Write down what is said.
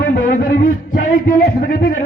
भाऊ जर 20-40 दिले असते तर काही बिघडलं.